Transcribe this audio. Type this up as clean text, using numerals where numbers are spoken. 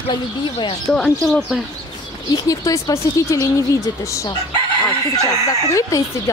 Теплолюбивые. Что антилопы? Их никто из посетителей не видит еще. Они сейчас закрыты и сидят.